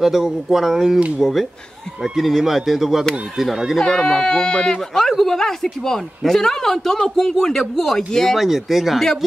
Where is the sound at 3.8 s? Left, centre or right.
Centre.